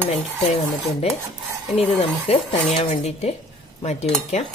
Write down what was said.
മെൽറ്റായി വന്നിട്ടുണ്ട്. ഇനി ഇത് നമുക്ക് തണിയാൻ വേണ്ടിയിട്ട് മാറ്റി വയ്ക്കാം.